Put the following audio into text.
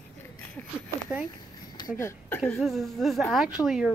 You think? Okay, because this is actually your